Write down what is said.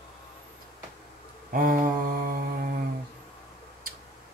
어...